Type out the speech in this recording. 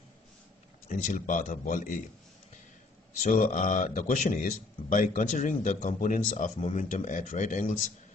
Initial path of ball A. So the question is, by considering the components of momentum at right angles,